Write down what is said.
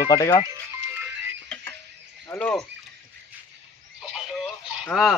काटेगा। हेलो। हाँ।